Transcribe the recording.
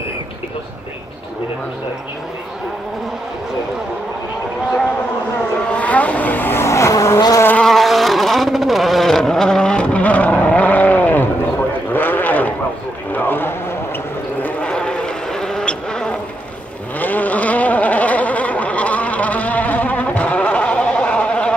It doesn't need to win every stage. Well sorted car.